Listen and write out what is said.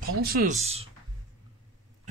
Pulses.